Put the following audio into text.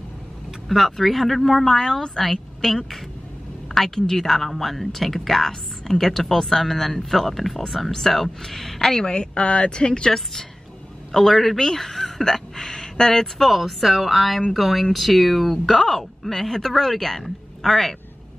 About 300 more miles, and I think I can do that on one tank of gas and get to Folsom and then fill up in Folsom. So anyway, Tink just alerted me that it's full. So I'm going to go. I'm gonna hit the road again. All right.